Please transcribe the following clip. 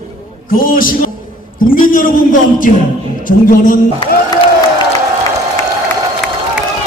그 시간 국민 여러분과 함께 존경하는.